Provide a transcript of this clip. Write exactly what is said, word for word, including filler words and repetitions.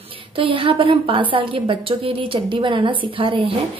तो यहाँ पर हम पाँच साल के बच्चों के लिए चड्डी बनाना सिखा रहे हैं।